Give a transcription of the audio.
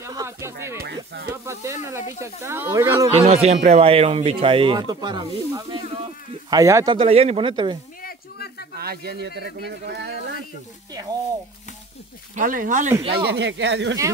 Yo paterno la bicha acá. Y no siempre va a ir un bicho ahí. Allá está de la Jenny, ponete, ve. Ah, Jenny, yo te recomiendo que vayas adelante. Jale, jale. La Jenny se queda de último.